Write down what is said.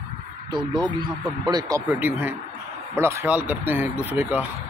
तो लोग यहाँ पर बड़े कोऑपरेटिव हैं, बड़ा ख्याल करते हैं एक दूसरे का।